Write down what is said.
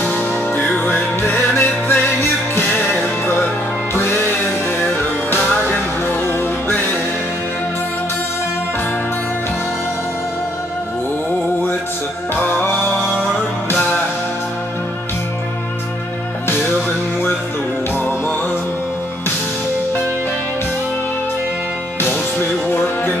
Doing anything you can, but playing in a rock and roll band. Oh, it's a hard life, living with a woman. Wants me working.